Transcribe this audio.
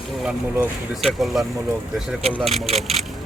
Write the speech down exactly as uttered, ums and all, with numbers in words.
কল্যাণমূলক, পুলিশের কল্যাণমূলক, দেশের কল্যাণমূলক।